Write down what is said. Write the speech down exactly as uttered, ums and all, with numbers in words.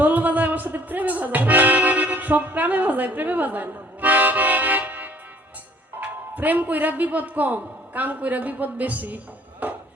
ঢোল বাজায় আমার সাথে প্রেমে বাজায়, সব কামে বাজায়, প্রেমে বাজায় না। প্রেম কইরা বিপদ কম, কাম কইরা বিপদ বেশি।